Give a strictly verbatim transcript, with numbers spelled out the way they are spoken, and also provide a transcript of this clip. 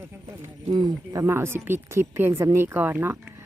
อืมป้าเมาสิปิดคลิปเพียงสำนี้ก่อนเนาะ